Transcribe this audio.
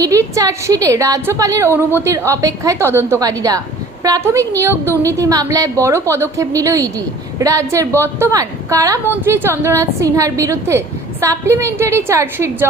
ইডির চার্জশিটে রাজ্যপালের অনুমতির অপেক্ষায় তদন্তকারীরা। প্রাথমিক নিয়োগ দুর্নীতি মামলায় বড় পদক্ষেপ নিল ইডি। রাজ্যের বর্তমান কারামন্ত্রী চন্দ্রনাথ সিনহার বিরুদ্ধে সাপ্লিমেন্টারি চার্জশিট।